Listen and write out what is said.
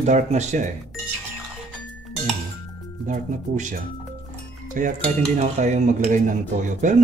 Dark na siya eh. Ayan, dark na po siya. Kaya kahit hindi na tayo maglagay ng toyo. Pero